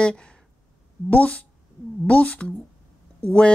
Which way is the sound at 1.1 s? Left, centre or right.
Left.